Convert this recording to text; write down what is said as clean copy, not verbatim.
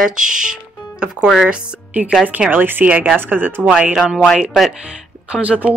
Which, of course, you guys can't really see, I guess, because it's white on white, but comes with